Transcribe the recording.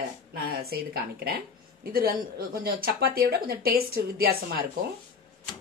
நான் செய்து காமிக்கிறேன். இது கொஞ்சம் சப்பாத்தியை விட கொஞ்சம் டேஸ்ட் வித்தியாசமா இருக்கும்.